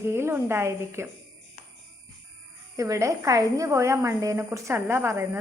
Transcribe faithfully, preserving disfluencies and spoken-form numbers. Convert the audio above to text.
ഉണ്ടായിരിക്കും. ഇവിടെ കഴിഞ്ഞു പോയ മൺഡേനെ കുറിച്ചല്ല പറയുന്നത്.